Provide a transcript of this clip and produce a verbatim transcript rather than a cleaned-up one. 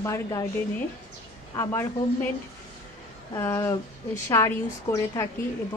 আমার গার্ডেনে আমার হোমমেড সার ইউজ করে থাকি এবং।